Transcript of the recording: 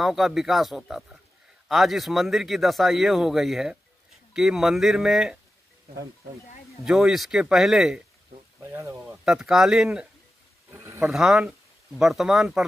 गांव का विकास होता था। आज इस मंदिर की दशा ये हो गई है कि मंदिर में जो इसके पहले तत्कालीन प्रधान, वर्तमान।